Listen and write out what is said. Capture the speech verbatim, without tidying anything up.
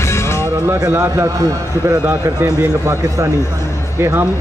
और अल्लाह का लाख लाख शुक्र अदा करते हैं बीइंग पाकिस्तानी कि हम।